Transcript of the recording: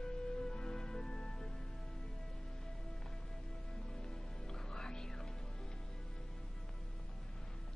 Who are you?